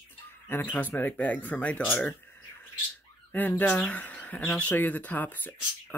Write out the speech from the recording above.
And a cosmetic bag for my daughter. And I'll show you the tops.